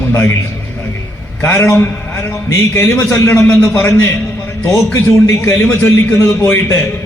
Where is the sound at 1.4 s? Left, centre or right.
Left.